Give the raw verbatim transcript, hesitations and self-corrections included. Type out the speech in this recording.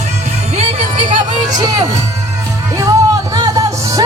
Викингских обычаев. Его надо.